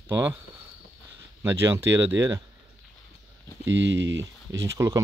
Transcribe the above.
Pan na dianteira dele. E a gente colocou.